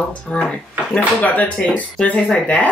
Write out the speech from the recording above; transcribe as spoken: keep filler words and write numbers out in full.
Long time. I forgot the taste. Does it taste like that?